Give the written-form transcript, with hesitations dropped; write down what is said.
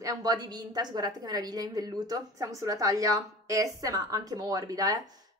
È un body vintage, guardate che meraviglia, in velluto. Siamo sulla taglia S, ma anche morbida, eh.